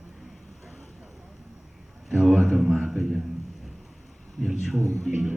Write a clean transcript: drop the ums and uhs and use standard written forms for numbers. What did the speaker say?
แต่ว่าอาตมาก็ยังโชคดี